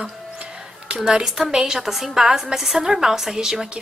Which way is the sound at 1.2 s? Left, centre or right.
Centre.